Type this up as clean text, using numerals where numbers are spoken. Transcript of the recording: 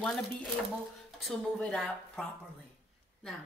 Want to be able to move it out properly. Now,